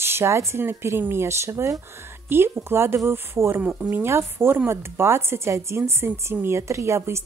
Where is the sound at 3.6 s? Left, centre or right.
Centre.